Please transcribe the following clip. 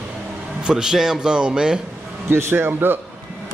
For the sham zone, man. Get shammed up.